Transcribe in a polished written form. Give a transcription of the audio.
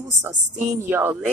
Sustain your.